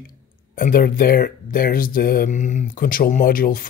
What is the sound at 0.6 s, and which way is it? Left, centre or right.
Speech, left.